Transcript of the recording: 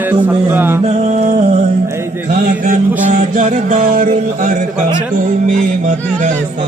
Khagan বাজার দারুল আরকাম কওমি মাদ্রাসা।